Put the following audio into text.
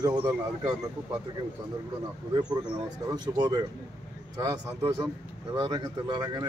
హోదాల అధికారులకు, పాత్రికేయ మిత్రులందరూ కూడా నా హృదయపూర్వక నమస్కారం, శుభోదయం. చాలా సంతోషం. తెల్లారంగానే.